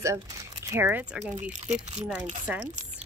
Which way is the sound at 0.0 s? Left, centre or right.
Centre.